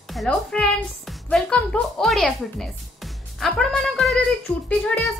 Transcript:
Hello friends, welcome to Odia Fitness. ଆପଣମାନଙ୍କର ଯଦି ଚୁଟି ଝଡ଼ିବା।